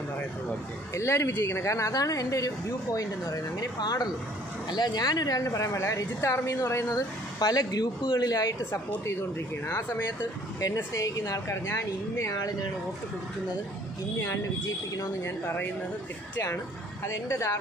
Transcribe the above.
പറയത്തുള്ളൂ. എല്ലാവരും വിജയിക്കണം. കാരണം അതാണ് എന്റെ ഒരു വ്യൂ പോയിന്റ് എന്ന് പറയുന്നത്. അങ്ങനെ പാടുള്ളൂ. അല്ല ഞാനൊരാളിന് പറയാൻ പാടില്ല. രജിത്ത് ആർമി എന്ന് പറയുന്നത് പല ഗ്രൂപ്പുകളിലായിട്ട് സപ്പോർട്ട് ചെയ്തുകൊണ്ടിരിക്കുകയാണ്. ആ സമയത്ത് എന്നെ സ്നേഹിക്കുന്ന ആൾക്കാർ ഞാൻ ഇന്ന ആളിനാണ് വോട്ട് കൊടുക്കുന്നത്, ഇന്ന ആളിനെ വിജയിപ്പിക്കണമെന്ന് ഞാൻ പറയുന്നത് തെറ്റാണ്. അതെന്റെ ധാരണ.